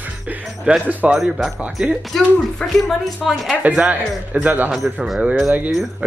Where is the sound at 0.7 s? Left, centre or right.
Right.